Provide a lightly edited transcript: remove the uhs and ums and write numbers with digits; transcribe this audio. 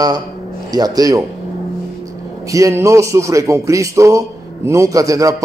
y ateo. Quien no sufre con Cristo nunca tendrá